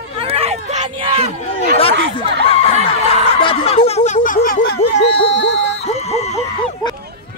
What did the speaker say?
All right, Tanya. That is it. That is.